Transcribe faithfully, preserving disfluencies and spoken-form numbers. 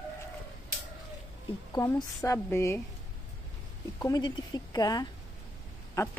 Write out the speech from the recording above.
E como saber e como identificar a